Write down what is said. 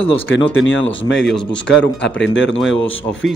Los que no tenían los medios buscaron aprender nuevos oficios.